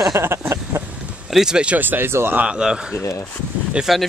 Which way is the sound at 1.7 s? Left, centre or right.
Right.